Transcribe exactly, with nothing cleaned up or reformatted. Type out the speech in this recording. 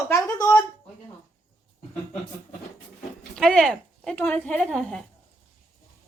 কালকে দুধ। এই যে একটুখানি খেলে খায়।